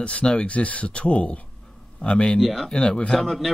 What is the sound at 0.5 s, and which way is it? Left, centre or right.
Speech, left.